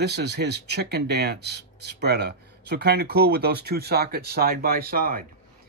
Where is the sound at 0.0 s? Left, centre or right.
Right.